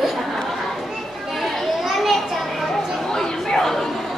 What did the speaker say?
ゆらねちゃんこっち。